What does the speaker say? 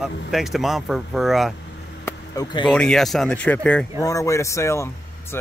Thanks to Mom for voting yes on the trip here. We're on our way to Salem.